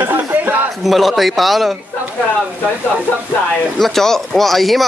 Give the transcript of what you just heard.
唔係落地板啊！濕㗎啦，唔想再濕晒。甩咗，哇，危險啊！